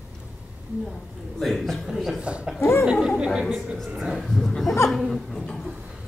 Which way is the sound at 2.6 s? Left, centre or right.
Left.